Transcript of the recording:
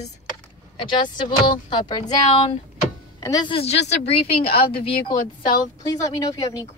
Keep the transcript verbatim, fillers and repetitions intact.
Adjustable up or down. And this is just a briefing of the vehicle itself. Please let me know if you have any